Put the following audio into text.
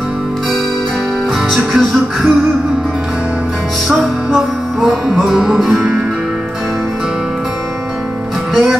つくづくそう思う。出会